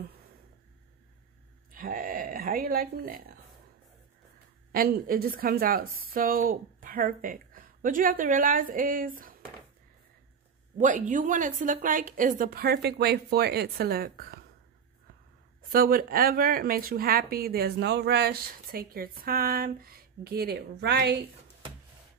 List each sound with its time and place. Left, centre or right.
1.7 s speech: right
4.7 s speech: right
10.8 s speech: right
15.7 s speech: right